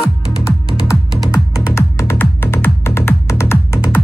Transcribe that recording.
(no speech)